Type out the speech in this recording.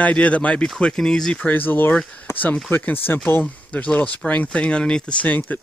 Idea that might be quick and easy, praise the Lord. Something quick and simple. There's a little spring thing underneath the sink that